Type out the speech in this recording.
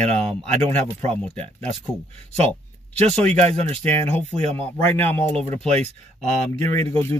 And I don't have a problem with that. That's cool. So just so you guys understand, hopefully right now I'm all over the place. Getting ready to go do